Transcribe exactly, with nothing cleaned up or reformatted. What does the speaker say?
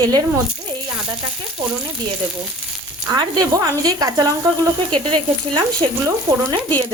তেলের মধ্যে এই আদাটাকে ফোড়নে দিয়ে দেব। আর দেবো আমি যেই কাঁচা লঙ্কাগুলোকে কেটে রেখেছিলাম সেগুলো ফোড়নে দিয়ে দেবো।